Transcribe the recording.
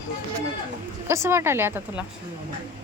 कसं वाटायला आता तुला?